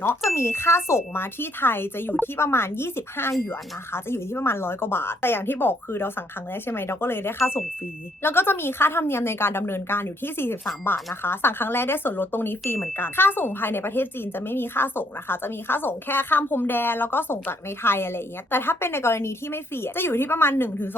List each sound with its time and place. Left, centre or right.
0.3 s speech: left